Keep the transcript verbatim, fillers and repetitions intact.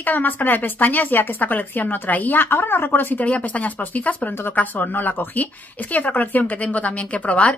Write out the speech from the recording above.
Cada máscara de pestañas, ya que esta colección no traía. Ahora no recuerdo si traía pestañas postizas, pero en todo caso no la cogí. Es que hay otra colección que tengo también que probar.